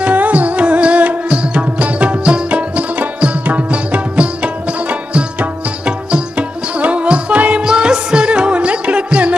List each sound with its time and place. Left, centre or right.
0.0 s music: right